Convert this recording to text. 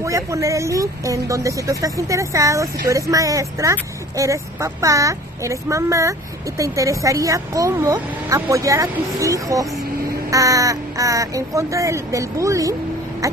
Voy a poner el link en donde si tú estás interesado, si tú eres maestra, eres papá, eres mamá y te interesaría cómo apoyar a tus hijos en contra del bullying.